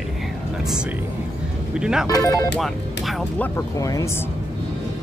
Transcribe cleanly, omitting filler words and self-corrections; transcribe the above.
Let's see. We do not want wild leper coins.